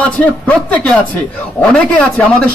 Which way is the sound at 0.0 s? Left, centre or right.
Centre.